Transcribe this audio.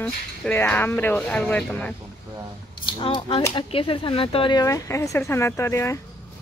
Le da hambre o algo de tomar. Oh, aquí es el sanatorio, ¿ve? Ese es el sanatorio, ¿ve?